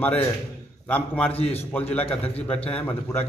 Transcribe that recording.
हमारे राम कुमार जी सुपौल जिला के अध्यक्ष जी बैठे हैं, मधेपुरा।